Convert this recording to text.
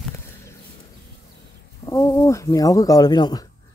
โอ้ย ไม่เอาคือเก่าเลยพี่น้อง